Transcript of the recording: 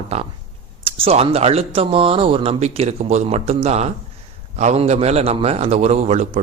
மாட்டான். ஸோ அந்த அழுத்தமான ஒரு நம்பிக்கை இருக்கும்போது மட்டும்தான் அவங்க மேலே நம்ம அந்த உறவு வலுப்படும்.